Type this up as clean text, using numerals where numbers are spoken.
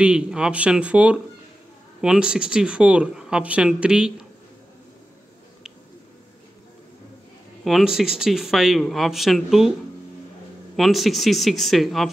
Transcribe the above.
Option 4, 164 option 3, 165 option 2, 166.